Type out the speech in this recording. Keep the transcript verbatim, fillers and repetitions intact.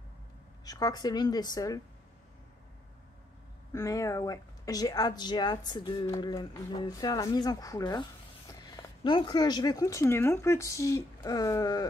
Je crois que c'est l'une des seules. Mais euh, ouais, j'ai hâte, j'ai hâte de, de faire la mise en couleur. Donc, euh, je vais continuer mon petit euh,